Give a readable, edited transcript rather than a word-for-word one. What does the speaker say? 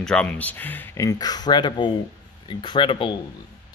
Drums. Incredible, incredible.